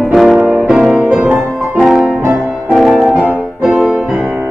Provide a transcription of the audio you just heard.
(no speech)